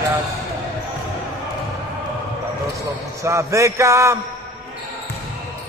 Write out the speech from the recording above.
Θα δώσει το Μουσά 10.